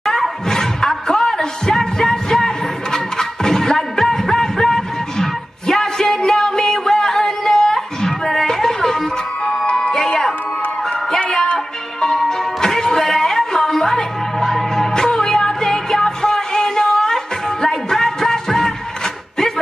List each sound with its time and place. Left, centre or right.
0.1 s music: centre
10.0 s music: left
12.3 s music: centre